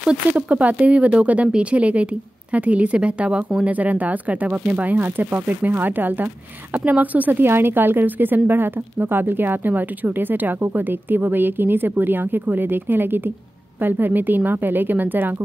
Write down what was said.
खुद से कपकपाते हुए वो दो कदम पीछे ले गई थी। हथेली से बहता हुआ खून नज़रअंदाज करता हुआ अपने बाएं हाथ से पॉकेट में हाथ डालता अपना मखसूस हथियार निकाल कर उसके सिमत बढ़ा था। मुकाबले के हाथ में मौजूद छोटे से चाकू को देखती वो बेयकीनी से पूरी आंखें खोले देखने लगी थी। पल भर में 3 माह पहले के मंजर आंखों।